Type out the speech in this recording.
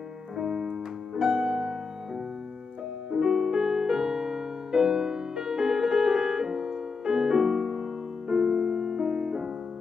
(no speech)